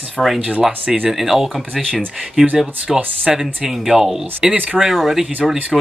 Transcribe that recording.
For Rangers last season in all competitions, he was able to score 17 goals. In his career already, he's already scored